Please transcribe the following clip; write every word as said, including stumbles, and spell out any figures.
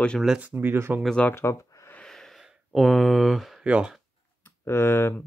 Euch im letzten Video schon gesagt habe. Äh, ja. Ähm,